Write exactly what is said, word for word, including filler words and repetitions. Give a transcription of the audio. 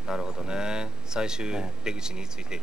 なるほどね。最終出口についている。